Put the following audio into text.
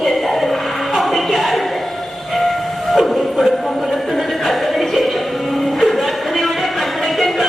അമ്മയ്ക്ക് ആരുണ്ട്? കുഞ്ഞിൽ കുടുംബം പുലർത്തുന്നത് കണ്ടതിന് ശേഷം കൃതാർത്ഥതയോടെ കണ്ണടയ്ക്കാൻ.